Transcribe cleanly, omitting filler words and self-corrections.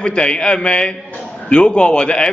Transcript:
等于 ma，如果我的 F。